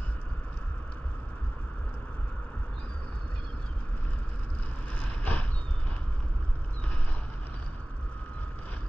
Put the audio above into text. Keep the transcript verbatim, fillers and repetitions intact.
(no speech)